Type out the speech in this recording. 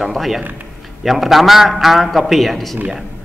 Contoh ya. Yang pertama A ke B ya di sini ya.